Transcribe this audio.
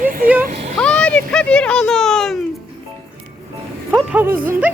Yüzüyor. Harika bir alan. Top havuzunda.